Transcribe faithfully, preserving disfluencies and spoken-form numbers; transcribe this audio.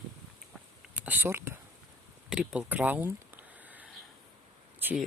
Сорт Triple Crown чи.